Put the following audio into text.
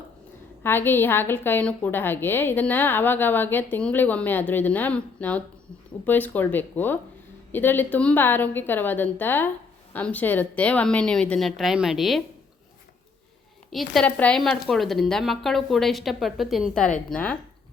ಹಾಗೆ ಈ ಹಾಗಲಕಾಯಿನೂ ಕೂಡ ಹಾಗೆ. ಇದನ್ನು ಆವಾಗವಾಗ ತಿಂಗಳಿಗೊಮ್ಮೆ ಆದರೂ ಇದನ್ನು ನಾವು ಉಪಯೋಗಿಸ್ಕೊಳ್ಬೇಕು. ಇದರಲ್ಲಿ ತುಂಬ ಆರೋಗ್ಯಕರವಾದಂಥ ಅಂಶ ಇರುತ್ತೆ. ಒಮ್ಮೆ ನೀವು ಇದನ್ನು ಟ್ರೈ ಮಾಡಿ. ಈ ಥರ ಫ್ರೈ ಮಾಡ್ಕೊಳ್ಳೋದ್ರಿಂದ ಮಕ್ಕಳು ಕೂಡ ಇಷ್ಟಪಟ್ಟು ತಿಂತಾರೆ ಇದನ್ನ.